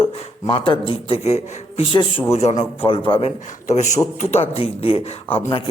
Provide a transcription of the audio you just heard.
মাতার দিক থেকে বিশেষ শুভজনক ফল পাবেন। তবে শত্রুতার দিক দিয়ে আপনাকে।